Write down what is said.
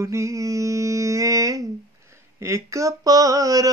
එක පාර.